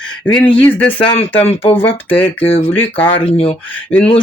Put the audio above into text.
Він їздить сам там в аптеки, в лікарню, він може.